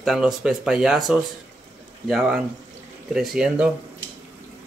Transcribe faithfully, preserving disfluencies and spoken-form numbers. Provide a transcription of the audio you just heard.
Están los pez payasos, ya van creciendo.